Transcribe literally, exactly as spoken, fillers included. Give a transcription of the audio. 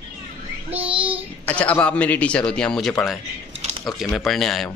B. अच्छा, अब आप मेरी टीचर होती हैं, आप मुझे पढ़ाएं। ओके, मैं पढ़ने आया हूँ।